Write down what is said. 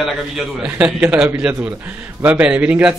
Alla capigliatura. Anche alla capigliatura. Va bene, vi ringrazio.